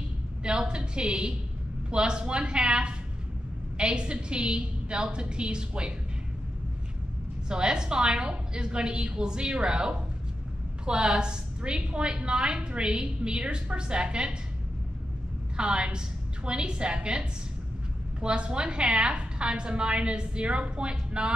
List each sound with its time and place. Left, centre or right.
0.4 s a woman's voice: centre
7.4 s a woman's voice: centre
15.5 s a woman's voice: centre